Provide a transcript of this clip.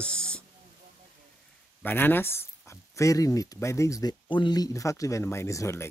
Bananas are very neat. But this is the only, in fact, even mine is not like.